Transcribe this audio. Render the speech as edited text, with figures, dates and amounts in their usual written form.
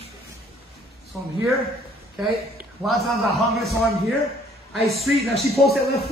So I'm here, okay? A lot of times I hug this arm here. I sweep. Now she pulls that left